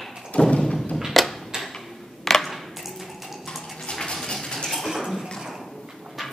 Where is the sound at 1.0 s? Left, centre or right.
Centre.